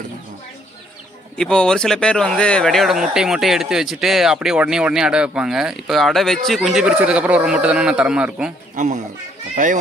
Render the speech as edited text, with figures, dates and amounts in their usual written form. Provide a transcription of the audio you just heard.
இப்போ ஒரு சில பேர் வந்து விடையோட முட்டை மட்டும் எடுத்து வச்சுட்டு அப்படியே உடனே உடனே அடை வைப்பாங்க. இப்போ அடை வச்சு குஞ்சு பிரிச்சதுக்கப்புறம் ஒரு முட்டை தானே தரமாக இருக்கும். ஆமாங்க, கட்டாயம்.